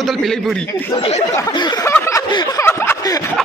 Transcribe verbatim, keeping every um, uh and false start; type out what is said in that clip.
ପିଲେଇ Puri.